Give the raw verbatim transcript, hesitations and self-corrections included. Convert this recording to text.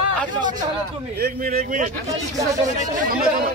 एक मिनिट, एक मिनिट.